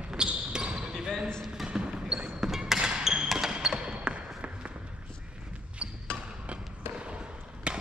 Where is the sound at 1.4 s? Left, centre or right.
Centre.